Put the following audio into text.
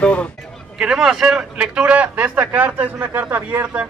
Todos. Queremos hacer lectura de esta carta, es una carta abierta.